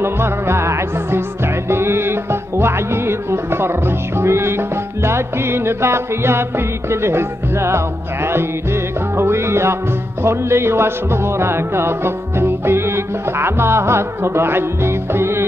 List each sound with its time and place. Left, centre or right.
0.0 s music: right